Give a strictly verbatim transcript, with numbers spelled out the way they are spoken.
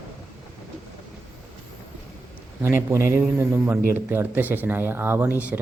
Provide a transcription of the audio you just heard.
അങ്ങനെ പുനലൂരിൽ നിന്നും വണ്ടിയെടുത്ത് അടുത്ത സ്റ്റേഷനായ ആവണീശ്വരം.